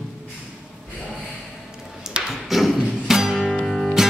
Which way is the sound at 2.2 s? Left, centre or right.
Centre.